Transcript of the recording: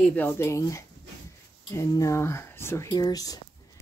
Building. And so here's